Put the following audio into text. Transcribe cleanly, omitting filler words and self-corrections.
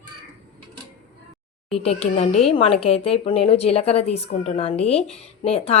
Heat ఎక్కిందండి మనకైతే. ఇప్పుడు నేను జీలకర్ర తీసుకుంటున్నాను అండి.